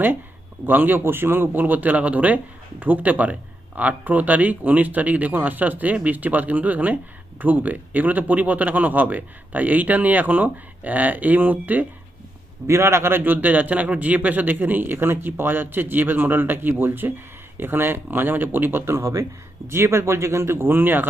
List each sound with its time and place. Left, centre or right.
0.6 s speech: right
12.6 s a man's voice: right